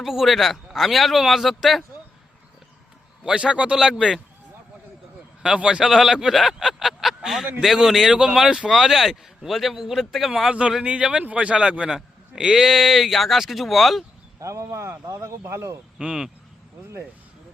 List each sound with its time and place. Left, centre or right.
0.0 s speech: centre
3.2 s speech: centre
5.4 s a man's voice: centre
5.8 s speech: centre
10.5 s speech: centre
14.3 s speech: right
16.0 s speech: centre